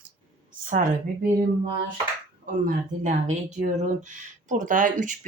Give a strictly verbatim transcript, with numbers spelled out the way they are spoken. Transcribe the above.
Sarı biberim var. Onları da ilave ediyorum. Burada üç.